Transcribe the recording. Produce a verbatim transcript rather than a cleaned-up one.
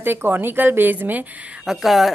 Conical base में।